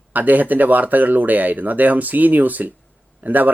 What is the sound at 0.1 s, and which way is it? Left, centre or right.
Speech, right.